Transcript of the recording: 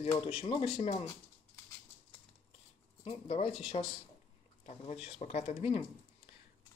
Делают очень много семян. Ну, давайте сейчас пока отодвинем.